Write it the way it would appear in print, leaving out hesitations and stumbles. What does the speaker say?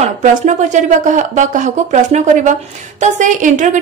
ପ୍ରଶ୍ନ ପଚାରିବା ବା କାହାକୁ ପ୍ରଶ୍ନ କରିବା। ତ ସେଇ।